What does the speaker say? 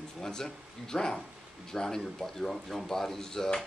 Influenza, you drown. You drown in your own body's